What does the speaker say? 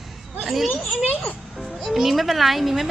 อันนี้ ไอ้มิง มิงไม่เป็นไรมิงไม่